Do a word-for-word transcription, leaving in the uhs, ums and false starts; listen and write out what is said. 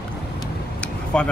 Five.